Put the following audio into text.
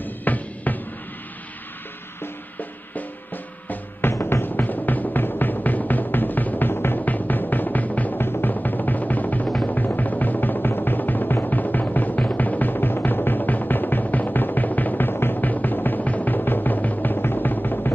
(no speech)